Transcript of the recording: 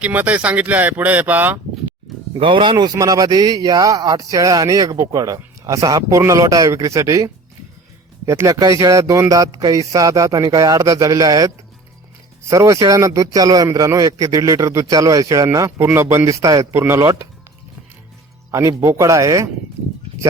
किंमतही सांगितली आहे. पुढे हे पहा, गौरान उस्मानाबादी या आठ शेळ्या आणि एक बोकड असा हा पूर्ण लोट आहे विक्रीसाठी. यातल्या काही शेळ्या दोन दात, काही सहा दात आणि काही आठ दात झालेल्या आहेत. सर्व शेळ्यांना दूध चालू आहे मित्रांनो. 1 ते 1.5 लिटर दूध चालू आहे शेळ्यांना. पूर्ण बंदिस्त आहेत पूर्ण लॉट आणि बोकड आहे.